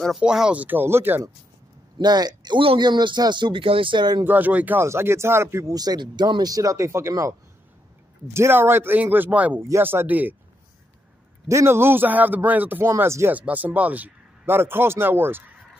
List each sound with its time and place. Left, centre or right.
0.2 s speech: centre
0.6 s a man's voice: right
2.0 s speech: right
4.2 s a man's voice: right
4.8 s speech: right
5.8 s a man's voice: right
9.6 s a man's voice: right
11.4 s a man's voice: right
13.3 s a man's voice: centre